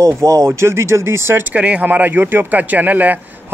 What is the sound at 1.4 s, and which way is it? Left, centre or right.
Speech, centre.